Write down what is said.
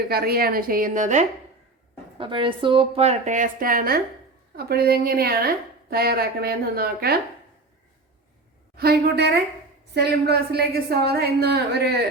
കറിയാണ് ചെയ്യുന്നത്. അപ്പോൾ സൂപ്പർ ടേസ്റ്റാണ്. അപ്പോൾ ഇതെങ്ങനെയാണ് തയ്യാറാക്കണതെന്ന് നോക്കാം. ഹായ് കൂട്ടുകാരെ, സെലിം ബ്ലോസിലേക്ക് സ്വാഗതം. ഇന്ന് ഒരു